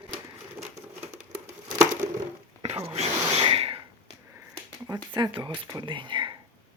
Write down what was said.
Боже, боже. Оце то господиня.